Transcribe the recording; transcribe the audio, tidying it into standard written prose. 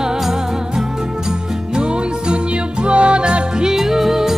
Non sogno buona più.